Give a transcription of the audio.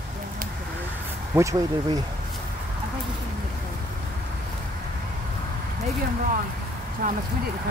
Yeah, I think it is. Which way did we? I think we came this way. Maybe I'm wrong, Thomas. We didn't come.